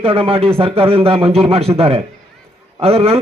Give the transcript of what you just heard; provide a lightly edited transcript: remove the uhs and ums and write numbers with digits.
ಮಾಡಿ ಸರ್ಕಾರದಿಂದ ಮಂಜೂರು ಮಾಡಿಸಿದ್ದಾರೆ. ಅದರ ನಂತರ.